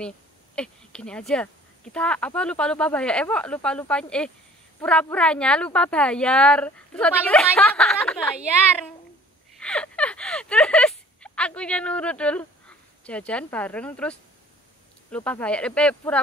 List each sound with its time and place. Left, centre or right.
0.6 s speech: centre
9.6 s a sound: centre
15.0 s speech: centre